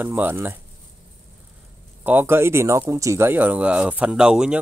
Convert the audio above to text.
Mởn này. Có gãy thì nó cũng chỉ gãy ở phần đầu ấy nhá.